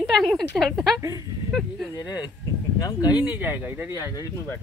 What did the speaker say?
टांग में चढ़ता। हम कहीं नहीं जाएगा, इधर ही आएगा, इसमें बैठो।